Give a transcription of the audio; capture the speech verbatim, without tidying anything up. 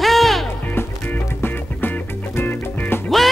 Have.